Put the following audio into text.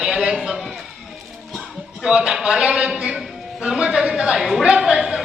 कार्यालयात जातो तेव्हा त्या कार्यालयातील कर्मचारी त्याला एवढ्या प्रयत्न.